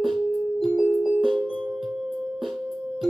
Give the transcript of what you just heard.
(no speech)